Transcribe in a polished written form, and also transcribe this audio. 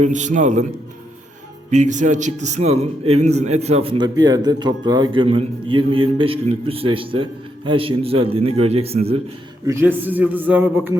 Görüntüsünü alın. Bilgisayar çıktısını alın. Evinizin etrafında bir yerde toprağa gömün. 20-25 günlük bir süreçte her şeyin düzeldiğini göreceksinizdir. Ücretsiz yıldızname bakım.